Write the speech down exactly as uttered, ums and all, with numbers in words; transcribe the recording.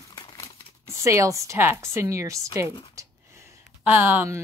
sales tax in your state. Um,